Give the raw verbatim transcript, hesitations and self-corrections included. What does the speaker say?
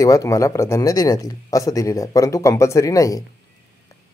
तेव्हा तुम्हाला प्राधान्य देण्यात येईल असं दिलेलं आहे, परंतु कंपल्सरी नाही आहे.